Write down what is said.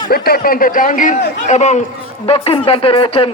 উত্তর প্রান্তে জাহাঙ্গীর এবং দক্ষিণ প্রান্তে রয়েছেন।